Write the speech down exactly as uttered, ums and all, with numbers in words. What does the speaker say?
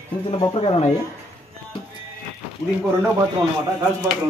చిన్న చిన్న బొప్పరికాయలు ఉన్నాయి. ఇది ఇంకో రెండో బాత్రూమ్ అనమాట, గర్ల్స్ బాత్రూమ్.